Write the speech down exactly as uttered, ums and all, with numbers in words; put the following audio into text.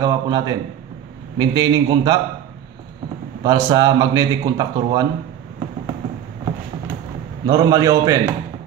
Po natin. Maintaining contact para sa magnetic contactor one. Normally open.